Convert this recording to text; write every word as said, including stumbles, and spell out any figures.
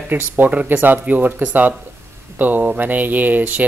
Supporter के साथ, viewer के साथ, तो मैंने ये शेयर।